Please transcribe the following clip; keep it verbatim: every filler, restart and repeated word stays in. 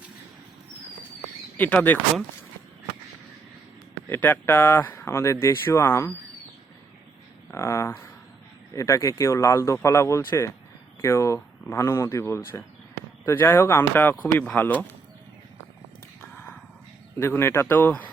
এটা দেখুন, এটা একটা আমাদের দেশীয় আম। এটাকে কেউ লাল দোফলা বলছে, কেউ ভানুমতি বলছে। তো যাই হোক, আমটা খুবই ভালো। দেখুন, এটাতেও।